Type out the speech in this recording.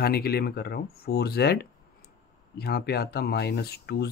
दिखाने के लिए मैं कर रहा हूँ 4z, यहाँ पे आता -2z।